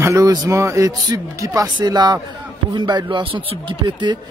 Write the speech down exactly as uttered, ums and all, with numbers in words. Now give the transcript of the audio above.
Malheureusement, et tube qui passe là pour venir bailler de l'eau, son tube qui pète.